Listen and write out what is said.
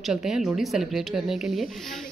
चलते हैं लोहड़ी सेलिब्रेट करने के लिए।